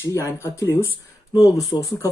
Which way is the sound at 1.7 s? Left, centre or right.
Left.